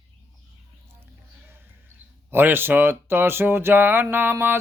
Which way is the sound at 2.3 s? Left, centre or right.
Right.